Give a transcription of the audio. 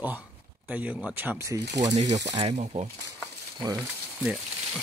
អស់តែយើងអត់ឆាប់ស៊ីព្រោះអានេះវាផ្អែមបងប្អូនមើលនេះ។